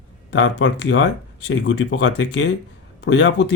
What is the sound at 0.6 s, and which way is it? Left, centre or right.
Speech, left.